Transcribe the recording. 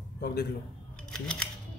Lock देख लो, ठीक है।